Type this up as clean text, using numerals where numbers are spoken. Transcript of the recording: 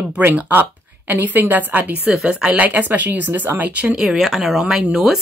Bring up anything that's at the surface. I like especially using this on my chin area and around my nose.